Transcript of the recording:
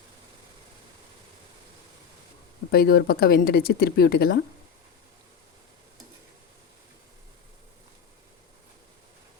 இப்போ இது ஒரு பக்கம் வெந்துடுச்சு, திருப்பி விட்டுக்கலாம்.